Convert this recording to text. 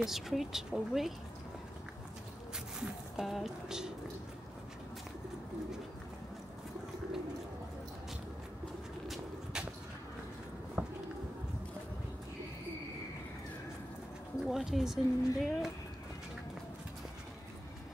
Street away, but what is in there?